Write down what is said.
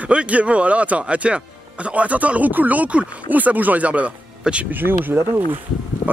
Ok, bon, alors attends, ah, tiens. Attends, oh, attends, attends, le recoule, le recoule. Ouh, ça bouge dans les herbes là-bas. En fait, je vais où? Je vais là-bas ou...